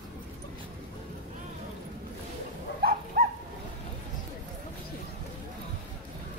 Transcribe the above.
(no speech)